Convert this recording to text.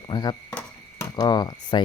นะครับ แล้วก็ใส่